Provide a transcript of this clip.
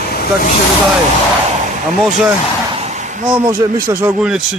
Tak mi się wydaje. A może, no może myślę, że ogólnie